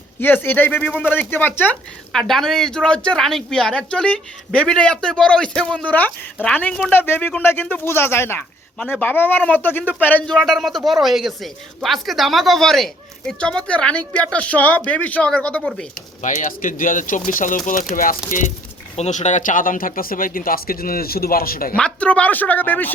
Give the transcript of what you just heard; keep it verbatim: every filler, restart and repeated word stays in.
Yes, এটাই baby বন্ধুরা দেখতে পাচ্ছেন। আর ডানের এই জোড়া হচ্ছে running pair. Actually বেবিটা এতই বড় হয়েছে বন্ধুরা, রানিং কোনটা বেবি কোনটা কিন্তু বোঝা যায় না, মানে বাবা মার মতো কিন্তু প্যারেন্ট জোড়াটার মতো বড় হয়ে গেছে। তো আজকে ধামাকা অফারে এই চমৎকার রানিং পেয়ারটা সহ বেবি সহ কত পড়বে? ভাই আজকে দুই হাজার চব্বিশ সালের উপলক্ষে ভাই আজকে পনেরোশো টাকা চা দাম থাকতেছে ভাই, কিন্তু আজকের জন্য শুধু বারোশো টাকা। মাত্র বারোশো টাকা বেবি।